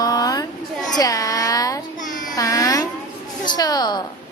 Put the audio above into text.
4, 5, 6.